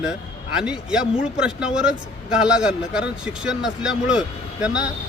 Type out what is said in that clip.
आणि या मूळ प्रश्नावरच घाला घालणं, कारण शिक्षण नसल्यामुळं त्यांना.